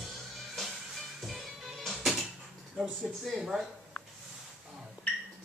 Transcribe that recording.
That was 16, right? All right.